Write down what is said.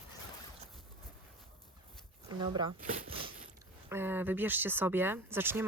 Dobra. Wybierzcie sobie. Zaczniemy.